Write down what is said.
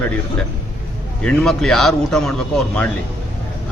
Ready ಇರುತ್ತೆ. ಹೆಣ್ಮಕ್ಳು ಯಾರು ಊಟ ಮಾಡಬೇಕೋ ಅವ್ರು ಮಾಡಲಿ.